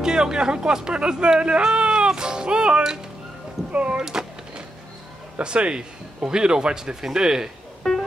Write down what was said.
Aqui, alguém arrancou as pernas dele. Ah, ai, ai. Já sei, o Hero vai te defender.